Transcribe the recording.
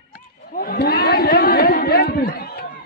बहुत।